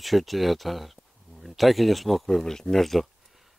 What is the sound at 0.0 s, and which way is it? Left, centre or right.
Speech, centre.